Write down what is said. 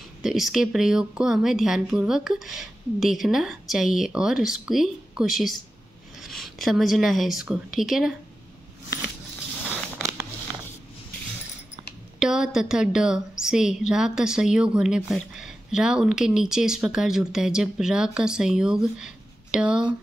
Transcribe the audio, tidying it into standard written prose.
तो इसके प्रयोग को हमें ध्यानपूर्वक देखना चाहिए और इसकी कोशिश समझना है इसको, ठीक है ना। ट तथा ड से रा का संयोग होने पर रा उनके नीचे इस प्रकार जुड़ता है। जब रा का संयोग ट।